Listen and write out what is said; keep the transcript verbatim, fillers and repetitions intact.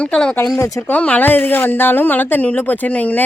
கலவை கலந்து வச்சுருக்கோம். மழை இதுக வந்தாலும் மழை தண்ணி உள்ளே போச்சுன்னு வைங்களேன்.